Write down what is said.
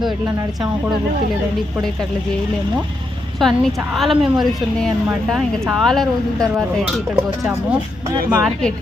ఎట్లా నడిచామో కూడా గుర్తులేదండి. ఇప్పుడైతే అట్లా చేయలేము. సో అన్నీ చాలా మెమరీస్ ఉన్నాయి అన్నమాట. ఇంకా చాలా రోజుల తర్వాత అయితే ఇక్కడికి వచ్చాము మార్కెట్కి.